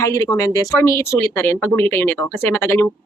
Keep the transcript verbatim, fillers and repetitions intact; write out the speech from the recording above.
Highly recommend this. For me, it's sulit na rin pag bumili kayo nito kasi matagal yung